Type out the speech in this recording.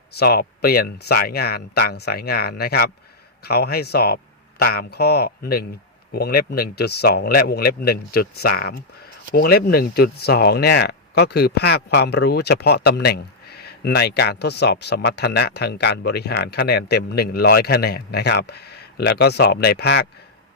สอบเปลี่ยนสายงานต่างสายงานนะครับ เขาให้สอบตามข้อ 1 วงเล็บ 1.2 และวงเล็บ 1.3 วงเล็บ 1.2 เนี่ยก็คือภาคความรู้เฉพาะตำแหน่ง ในการทดสอบสมรรถนะทางการบริหารคะแนนเต็ม 100 คะแนนนะครับ แล้วก็สอบในภาค